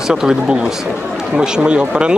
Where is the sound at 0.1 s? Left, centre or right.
Centre.